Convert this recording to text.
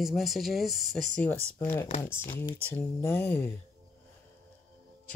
Messages. Let's see what Spirit wants you to know.